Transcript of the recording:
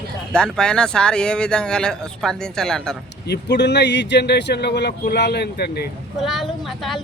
దానిపైన సార్ ఏ విధంగా స్పందించాలంటారు? ఇప్పుడున్న ఈ జనరేషన్లో కూడా కులాలు ఎంతండి? కులాలు మతాలు.